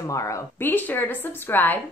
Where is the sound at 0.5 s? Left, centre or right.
Left.